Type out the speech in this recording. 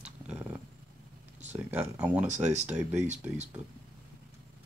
See, I want to say stay beast, beast, but.